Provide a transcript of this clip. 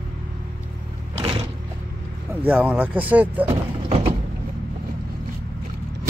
Andiamo alla cassetta.